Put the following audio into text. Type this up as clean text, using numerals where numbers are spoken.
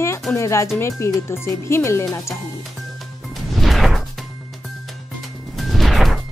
हैं, उन्हें राज्य में पीड़ितों से भी मिल लेना चाहिए।